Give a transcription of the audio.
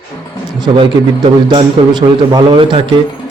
সবাইকে বিদ্যাবুদ্ধি দান করবে, সবাই যাতে ভালোভাবে থাকে।